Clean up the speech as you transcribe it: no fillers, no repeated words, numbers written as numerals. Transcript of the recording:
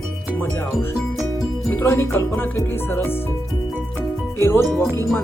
મજા આવશે. મિત્રો, એની કલ્પના કેટલી સરસ છે. એ રોજ વોકિંગમાં.